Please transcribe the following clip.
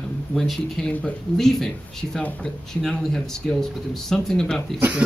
When she came, but leaving, she felt that she not only had the skills, but there was something about the experience.